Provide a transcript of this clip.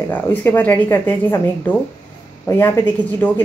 और इसके बाद रेडी करते हैं जी हम एक डो। और यहाँ पे देखिए जी डो की।